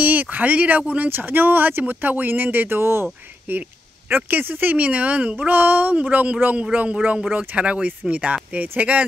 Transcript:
관리라고는 전혀 하지 못하고 있는데도 이렇게 수세미는 무럭무럭 무럭무럭 무럭무럭 자라고 있습니다. 네, 제가